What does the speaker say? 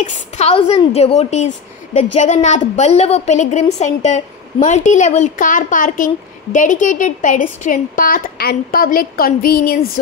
6,000 devotees, the Jagannath Ballabha Pilgrim Center, multi-level car parking, dedicated pedestrian path and public convenience